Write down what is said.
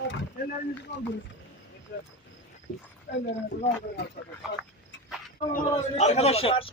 Ellerinizi kaldırın. Ellerinizi kaldırın arkadaşlar. Arkadaşlar.